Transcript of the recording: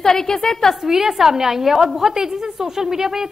तरीके से तस्वीरें सामने आई हैं और बहुत तेजी से सोशल मीडिया पर ये।